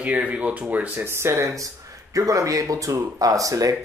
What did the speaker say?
Here, if you go to where it says settings, you're going to be able to select.